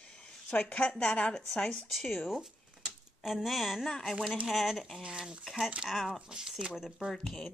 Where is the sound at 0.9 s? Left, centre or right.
Left.